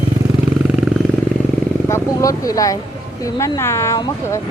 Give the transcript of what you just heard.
ผักปรุงรสคืออะไร คือมะนาวมะเขือ